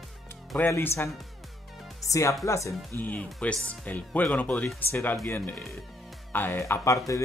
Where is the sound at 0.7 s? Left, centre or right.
Left.